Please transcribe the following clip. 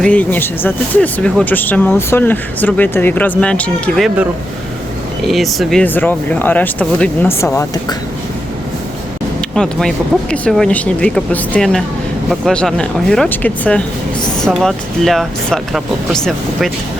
Вигідніше взяти цю, я собі хочу ще малосольних зробити, якраз меншенькі виберу і собі зроблю, а решта будуть на салатик. От мої покупки сьогоднішні: дві капустини, баклажани, огірочки. Це салат для свекра попросив купити.